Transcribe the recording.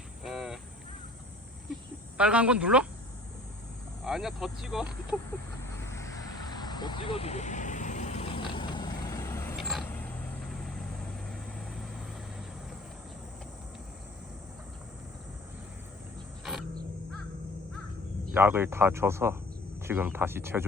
예. 빨간 건 눌러? 아니야, 더 찍어. 더 찍어주게. 약을 다 줘서 지금 다시 제조.